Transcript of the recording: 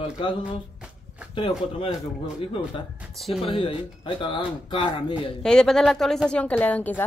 Al caso unos 3 o 4 meses que fue, y fue botar. Sí. ¿Qué parecía allí? Ahí está la cara mía. Ahí depende de la actualización que le hagan quizás.